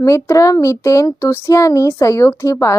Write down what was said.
મિત્ર મિતેન તુસિયાની સહયોગથી.